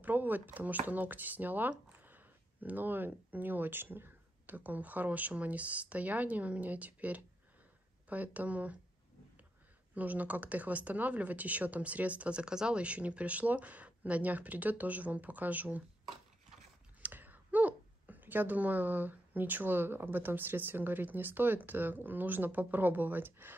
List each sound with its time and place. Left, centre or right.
0.0 s speech: right
9.9 s speech: right
17.0 s speech: right